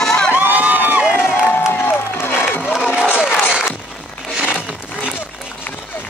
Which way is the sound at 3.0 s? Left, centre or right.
Centre.